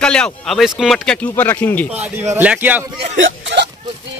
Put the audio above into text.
ले आओ, अब इसको मटका के ऊपर रखेंगे, लेके आओ।